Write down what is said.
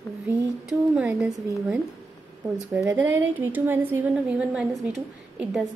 V2 minus V1 whole square. Whether I write V2 minus V1 or V1 minus V2, it does